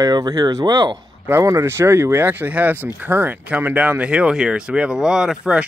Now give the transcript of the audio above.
Over here as well. But I wanted to show you, we actually have some current coming down the hill here. So we have a lot of fresh